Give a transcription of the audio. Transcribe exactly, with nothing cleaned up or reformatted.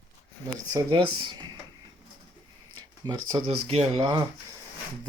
Mercedes. Mercedes G L A.